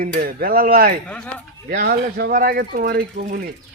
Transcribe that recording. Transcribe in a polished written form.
বেলাল ভাই, বিয়া হলে সবার আগে তোমারই কমুনি।